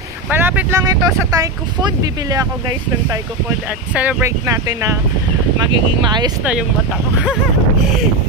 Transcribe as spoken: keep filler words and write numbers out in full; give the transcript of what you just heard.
Malapit lang ito sa Taiko Food. Bibili ako guys ng Taiko Food at celebrate natin na magiging maayos na yung mata ko.